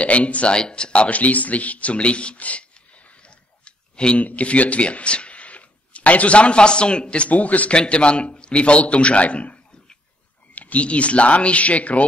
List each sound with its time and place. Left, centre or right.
0.0 s speech: left
7.7 s a man's voice: left